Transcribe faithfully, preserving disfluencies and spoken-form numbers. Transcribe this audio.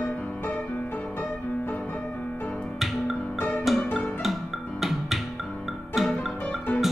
(no speech)